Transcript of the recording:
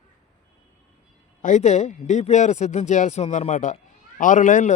అయితే డిపిఆర్ సిద్ధం చేయాల్సి ఉందన్నమాట. 6 లైన్లు.